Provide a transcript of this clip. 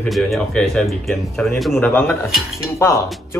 Videonya oke, saya bikin. Caranya itu mudah banget, asik, simpel.